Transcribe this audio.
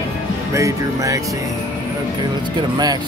Major, maxi. Okay, let's get a max.